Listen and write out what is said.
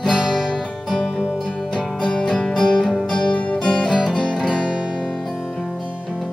(no speech)